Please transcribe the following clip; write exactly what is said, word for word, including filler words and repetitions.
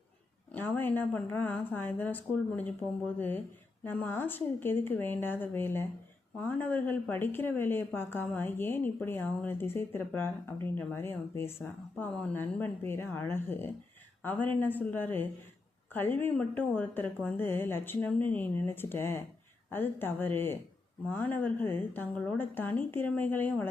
அவன் என்ன பண்ணுறான், சாயந்தரம் ஸ்கூல் முடிஞ்சு போகும்போது நம்ம ஆசிரியருக்கு எதுக்கு வேண்டாத வேலை, மாணவர்கள் படிக்கிற வேலையை பார்க்காம ஏன் இப்படி அவங்கள திசை திருப்புறார் அப்படின்ற மாதிரி அவன் பேசுகிறான். அப்போ அவன் நண்பன் பேர் அழகு. அவர் என்ன சொல்கிறாரு, கல்வி மட்டும் ஒருத்தருக்கு வந்து லட்சணம்னு நீ நினச்சிட்ட, அது தவறு. மாணவர்கள் தங்களோட தனி திறமைகளையும் வள.